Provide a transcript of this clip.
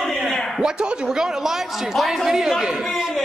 Well, I told you, we're going to live stream, playing video games.